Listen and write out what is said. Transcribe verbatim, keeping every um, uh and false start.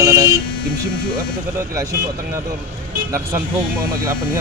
Kim sim su kata kata kila sim tang nador nak san thong mo no kila pen.